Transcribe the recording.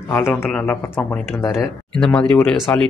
ஆல்ரவுண்டரில் நல்லா பர்ஃபார்ம் பண்ணிட்டு இருந்தார். இந்த மாதிரி ஒரு சாலிட்.